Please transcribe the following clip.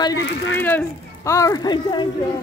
Trying to get the Doritos. All right, thank you.